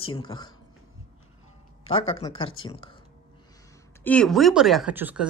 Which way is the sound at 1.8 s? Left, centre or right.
Centre.